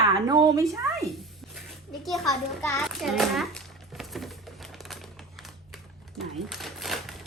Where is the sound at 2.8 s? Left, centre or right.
Centre.